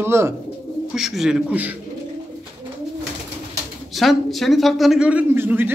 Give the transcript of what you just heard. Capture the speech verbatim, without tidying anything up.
Kuş güzeli kuş. Sen senin taklanı gördük mü biz Nuhi'de?